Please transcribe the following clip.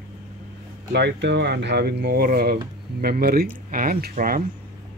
Lighter and having more memory and RAM.